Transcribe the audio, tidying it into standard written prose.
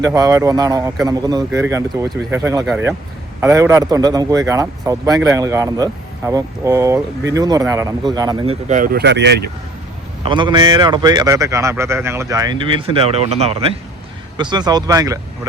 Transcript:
ഭാഗമായിട്ട് വന്നാണോ ഒക്കെ നമുക്കൊന്ന് കയറി കണ്ട് ചോദിച്ച് വിശേഷങ്ങളൊക്കെ അറിയാം. അദ്ദേഹം ഇവിടെ അടുത്തുണ്ട്, നമുക്ക് പോയി കാണാം. സൗത്ത് ബാങ്കിലാണ് ഞങ്ങൾ കാണുന്നത്. അപ്പം ബിനു എന്ന് പറഞ്ഞ ആളാണ്, നമുക്ക് കാണാം. നിങ്ങൾക്കൊക്കെ ഒരുപക്ഷെ അറിയായിരിക്കും. അപ്പം നമുക്ക് നേരെ അവിടെ പോയി അദ്ദേഹത്തെ കാണാം. ഇവിടെ അദ്ദേഹം ഞങ്ങൾ ജയൻറ്റ് വീൽസിന്റെ അവിടെ ഉണ്ടെന്നാണ് പറഞ്ഞത്. ക്രിസ്ത്യൻ സൗത്ത് ബാങ്കിൽ ഇവിടെ.